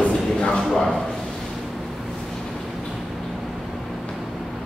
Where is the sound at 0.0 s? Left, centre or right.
Left.